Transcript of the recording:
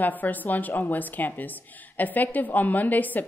Have first lunch on West Campus. Effective on Monday,